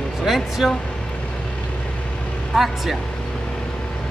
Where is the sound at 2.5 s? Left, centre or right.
Centre.